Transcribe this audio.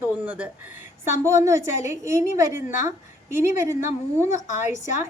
തോന്നുന്നത്. സംഭവം എന്ന് വെച്ചാൽ ഇനി വരുന്ന 3 ആഴ്ച.